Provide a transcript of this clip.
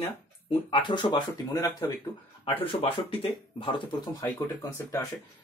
1862, মনে রাখতে হবে একটু, 1862-তে ভারতে প্রথম হাইকোর্টের কনসেপ্টটা আসে।